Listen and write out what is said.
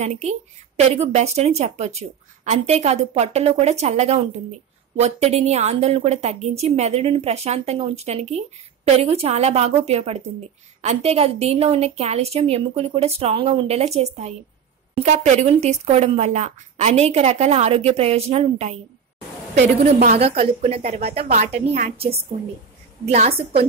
దానికి పెరుగు బెస్ట్ అని చెప్పొచ్చు. అంతేకాదు పొట్టలో కూడా చల్లగా ఉంటుంది. ఒత్తిడిని, ఆందోళన కూడా తగ్గించి మెదడును ప్రశాంతంగా ఉంచడానికి పెరుగు చాలా బాగా ఉపయోగపడుతుంది. అంతేకాదు దీనిలో ఉన్న కాల్షియం ఎముకలు కూడా స్ట్రాంగ్గా ఉండేలా చేస్తాయి. ఇంకా పెరుగును తీసుకోవడం వల్ల అనేక రకాల ఆరోగ్య ప్రయోజనాలు ఉంటాయి. పెరుగును బాగా కలుపుకున్న తర్వాత వాటర్ని యాడ్ చేసుకోండి. గ్లాసు.